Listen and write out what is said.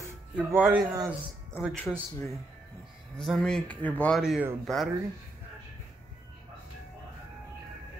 Your body has electricity. Does that make your body a battery?